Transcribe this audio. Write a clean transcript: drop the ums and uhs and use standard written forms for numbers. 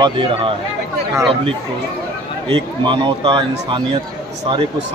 दे रहा है पब्लिक को, एक मानवता, इंसानियत सारे कुछ।